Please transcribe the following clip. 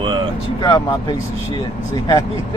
But you drive my piece of shit and see how you.